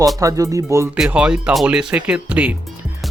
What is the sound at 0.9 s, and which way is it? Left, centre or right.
Speech, centre.